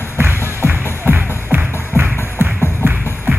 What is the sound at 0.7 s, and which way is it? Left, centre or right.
Music, right.